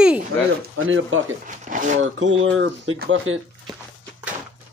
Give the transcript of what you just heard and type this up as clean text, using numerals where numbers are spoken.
I need a bucket or a cooler, big bucket.